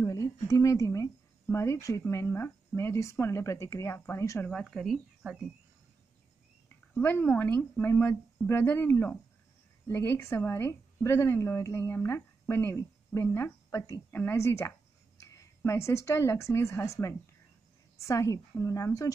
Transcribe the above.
ધીમે ધીમે મારી ટ્રીટમેન્ટમાં મેં રિસ્પોન્ડ એટલે પ્રતિક્રિયા આપવાની શરૂઆત કરી હતી. One morning my brother in law, એટલે કે એક સવારે, brother in law એટલે અહીંયા એમના બનેવી, બેનના પતિ, એમના જીજા, my sister Lakshmi's husband Sahib, એમનું નામ શું?